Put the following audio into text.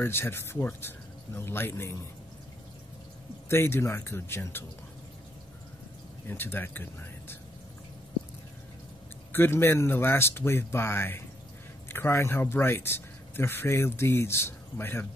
Words had forked no lightning. They do not go gentle into that good night. Good men the last wave by, crying how bright their frail deeds might have.